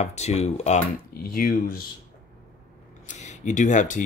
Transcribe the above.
To use, you do have to